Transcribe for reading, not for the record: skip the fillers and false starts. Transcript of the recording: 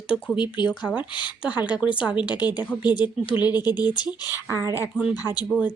তো খুবই প্রিয় খাবার। তো হালকা করে সয়াবিনটাকে দেখো ভেজে তুলে রেখে দিয়েছি। আর এখন ভাজবো।